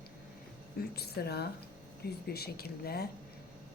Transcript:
3 sıra düz bir şekilde.